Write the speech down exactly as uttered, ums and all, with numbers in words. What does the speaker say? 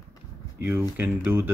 You can do the